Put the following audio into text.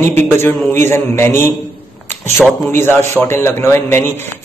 Big budget movies and many short movies are shot in Lucknow, and many